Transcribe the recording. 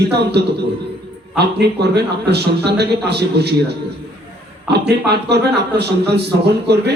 গীতা অন্তত পড়বে। আপনি পড়বেন, আপনার সন্তানটাকে পাশে বসিয়ে রাখবেন। আপনি পাঠ করবেন, আপনার সন্তান শ্রবণ করবে।